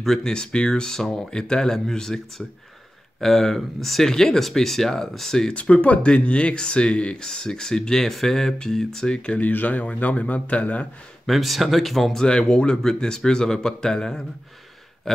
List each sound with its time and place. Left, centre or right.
0.0 s speech: centre
0.3 s speech: centre
5.5 s speech: left
9.5 s a man's voice: left
11.2 s speech: centre
15.1 s a sound: centre